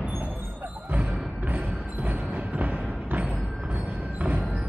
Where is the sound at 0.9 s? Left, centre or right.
Right.